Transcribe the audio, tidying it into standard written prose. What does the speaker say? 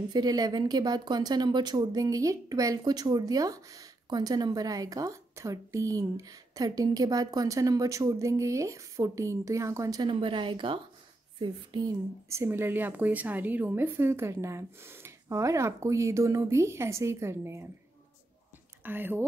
फिर 11 के बाद कौन सा नंबर छोड़ देंगे, ये 12 को छोड़ दिया, कौन सा नंबर आएगा? 13। 13 के बाद कौन सा नंबर छोड़ देंगे, ये 14। तो यहाँ कौन सा नंबर आएगा? 15। सिमिलरली आपको ये सारी रो में फिल करना है और आपको ये दोनों भी ऐसे ही करने हैं। I hope.